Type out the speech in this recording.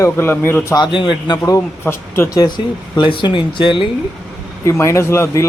ఒకవేళ మీరు ఛార్జింగ్ పెట్టినప్పుడు ఫస్ట్ వచ్చేసి ప్లస్ను ఇంచేయాలి, ఈ మైనస్లో దీనిలో.